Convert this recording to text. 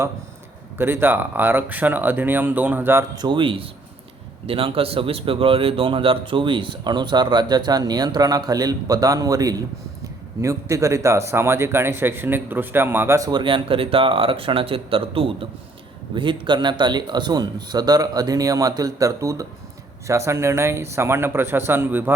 करिता आरक्षण अधिनियम 2024 दिनांक 26 फेब्रुवारी 2024 अनुसार राज्याच्या नियंत्रणाखालील पदांवरील नियुक्तीकरिता सामाजिक आणि शैक्षणिकदृष्ट्या मागासवर्गीयांकरिता आरक्षणाची तरतूद विहित करण्यात आली असून सदर अधिनियमातील तरतूद शासन निर्णय सामान्य प्रशासन विभाग.